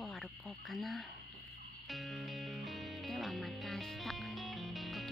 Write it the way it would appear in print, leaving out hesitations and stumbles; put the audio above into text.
歩こうかな。ではまた明日。